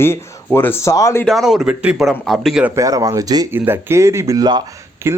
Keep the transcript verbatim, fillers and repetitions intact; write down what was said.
ஒரு சாலிடான ஒரு வெற்றி படம் அப்படிங்கிற பேரை வாங்குச்சு இந்த கேடி பில்லா. கில்.